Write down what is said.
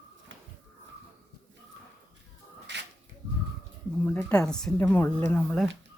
നമ്മുടെ ടെറസിന്റെ മുകളിൽ നമ്മൾ